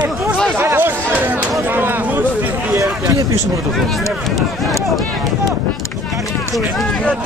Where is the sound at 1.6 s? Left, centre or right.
Right.